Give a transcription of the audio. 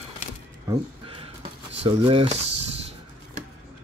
Oh, so this.